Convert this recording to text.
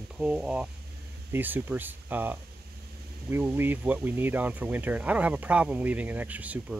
Pull off these supers. We will leave what we need on for winter, and I don't have a problem leaving an extra super.